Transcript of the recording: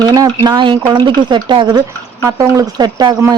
ஏன்னா நான் என் குழந்தைக்கு செட் ஆகுது, மற்றவங்களுக்கு செட் ஆகுமா?